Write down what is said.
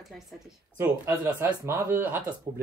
Gleichzeitig. So, also das heißt, Marvel hat das Problem.